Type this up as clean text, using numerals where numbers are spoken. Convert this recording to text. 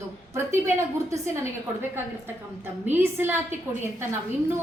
ಪ್ರತಿಭೆನ ಗುರುತಿಸಿ ನನಗೆ ಕೊಡಬೇಕಾಗಿರ್ತಕ್ಕಂಥ ಮೀಸಲಾತಿ ಕೊಡಿ ಅಂತ ನಾವು ಇನ್ನೂ.